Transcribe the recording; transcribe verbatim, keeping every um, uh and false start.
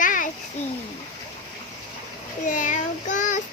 ได้สี่ แล้วก็